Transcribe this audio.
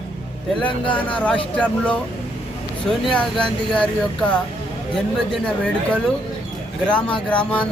తెలంగాణ రాష్ట్రంలో సోనియా గాంధీ గారి యొక్క జన్మదిన వేడుకలు గ్రామ గ్రామాన.